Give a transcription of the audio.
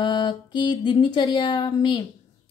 की दिनचर्या में।